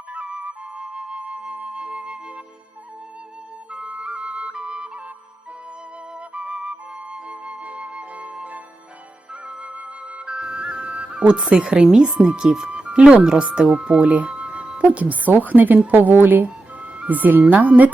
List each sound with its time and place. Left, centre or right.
0.1 s flute: right
3.7 s flute: right
6.1 s flute: right
12.7 s music: right
13.4 s a woman's voice: right